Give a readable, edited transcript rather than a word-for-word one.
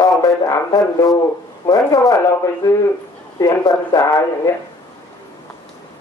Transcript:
ต้องไปถามท่านดู เหมือนกับว่าเราไปซื้อเทียนพรรษาอย่างเนี้ย